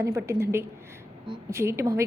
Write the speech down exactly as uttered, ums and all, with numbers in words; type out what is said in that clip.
పట్టిందండి. ఏంటి మావయ్య?